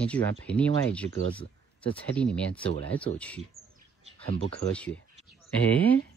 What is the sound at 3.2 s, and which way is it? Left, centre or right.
Speech, centre.